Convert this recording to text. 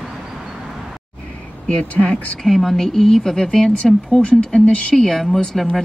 The attacks came on the eve of events important in the Shia Muslim religion.